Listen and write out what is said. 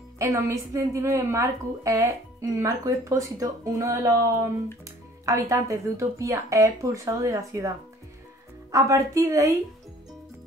En 2079 Marcus Espósito, uno de los habitantes de Utopía, es expulsado de la ciudad. A partir de ahí,